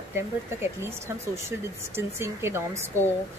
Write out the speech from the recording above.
सितंबर तक एटलीस्ट हम social distancing के नॉर्म्स को।